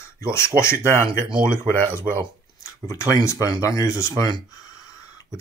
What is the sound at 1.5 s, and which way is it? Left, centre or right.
Speech, left.